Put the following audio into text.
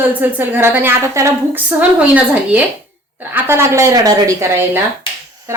चल चल चल घरात. आणि आता त्याला भूक सहन होईना झालीये, तर आता लागलाय रडारडी करायला. तर.